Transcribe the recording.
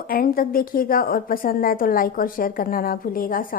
And तक देखिएगा और पसंद आए तो लाइक और शेयर करना ना भूलिएगा।